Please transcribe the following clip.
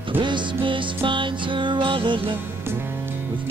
Christmas finds her all alone.